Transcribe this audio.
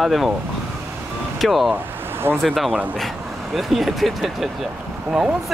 でも今日は温泉卵なんで。いや、違う違う違う違う。お前温泉。